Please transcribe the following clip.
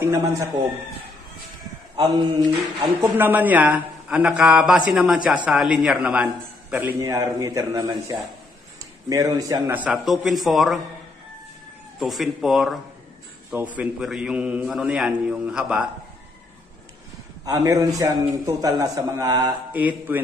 Naman sa cube, ang cube naman niya, ang nakabase naman siya sa linear naman, per linear meter naman siya. Meron siyang nasa 2.4, 2.4, 2.4 yung ano na yan, yung haba. Meron siyang total na sa mga 8.